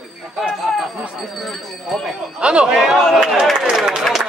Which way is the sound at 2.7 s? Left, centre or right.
Centre.